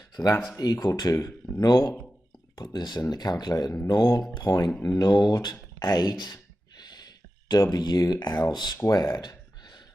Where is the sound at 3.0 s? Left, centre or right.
Left.